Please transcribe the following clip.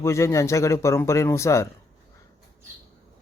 पूजन ज्यांच्याकडे परंपरेनुसार.